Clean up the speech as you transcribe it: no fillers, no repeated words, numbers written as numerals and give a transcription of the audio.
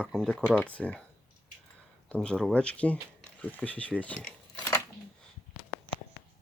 Taką dekorację. Tam żaróweczki, wszystko się świeci.